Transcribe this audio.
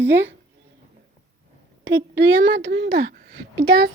Pek duyamadım da. Bir daha.